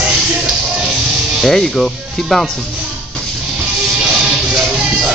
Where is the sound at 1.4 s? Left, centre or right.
Centre.